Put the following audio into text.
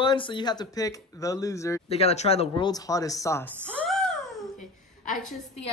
So you have to pick the loser. They got to try the world's hottest sauce. Okay. I choose the